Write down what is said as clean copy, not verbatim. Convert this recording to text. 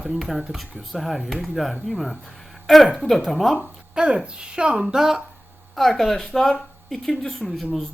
İnternete çıkıyorsa her yere gider, değil mi? Evet, bu da tamam. Evet, şu anda arkadaşlar ikinci sunucumuz.